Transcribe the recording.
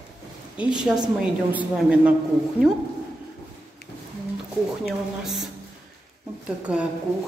И сейчас мы идем с вами на кухню. Вот кухня у нас. Вот такая кухня.